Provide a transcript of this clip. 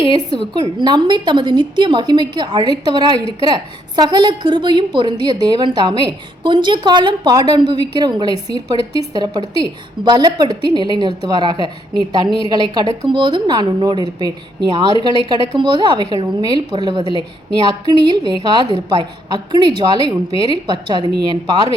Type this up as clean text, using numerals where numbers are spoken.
இயேசுவுக்குள் நம்மை தமது நித்திய மகிமைக்கு அழைத்தவராய் இருக்கிற சகல கிருபையும் பொருந்திய தேவன் தாமே கொஞ்ச காலம் பாடனுபவிக்கிற உங்களை சீர்படுத்தி ஸ்திரப்படுத்தி பலப்படுத்தி நிலைநிறுத்துவாராக. நீ தண்ணீர்களை கடக்கும் போதும் நான் உன்னோடு இருப்பேன். நீ ஆறுகளை கடக்கும் போது அவைகள் உன்மேல் புரளுவதில்லை. நீ அக்கினியில் வேகாதிருப்பாய், அக்கினி ஜுவாலை உன் பேரில் பற்றாது. நீ என் பார்வை.